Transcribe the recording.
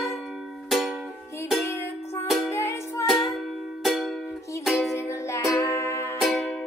He made a clone that is flat. He lives in a lab.